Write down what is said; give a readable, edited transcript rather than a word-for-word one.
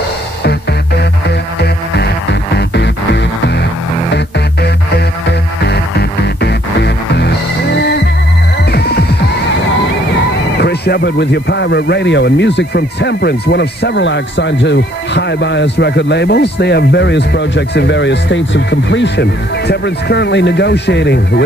Chris Shepherd with your Pirate Radio and music from Temperance, one of several acts signed to Hi-Bias record labels. They have various projects in various states of completion. Temperance currently negotiating.